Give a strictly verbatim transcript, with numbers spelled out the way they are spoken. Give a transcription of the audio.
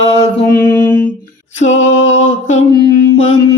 சோகம்.